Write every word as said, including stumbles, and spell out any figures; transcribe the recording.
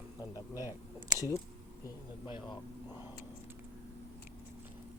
อันดับแรกชึบนี่ตัดใบออก